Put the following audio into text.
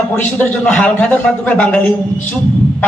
পরিশোধের জন্য হালখাতার মাধ্যমে বাঙালি।